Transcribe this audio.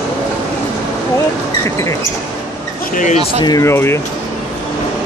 Оп. Чекај, снимиме овие.